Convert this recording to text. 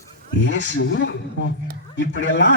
இயேசு இப்படியெல்லாம்.